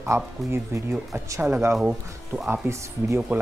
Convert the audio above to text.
आपको ये वीडियो अच्छा लगा हो तो आप इस वीडियो को